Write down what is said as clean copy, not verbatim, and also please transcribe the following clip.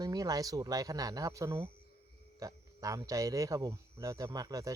มันมีหลายสูตรหลายขนาดนะครับสนู ก็ตามใจเลยครับผมแล้วแต่มักแล้วแต่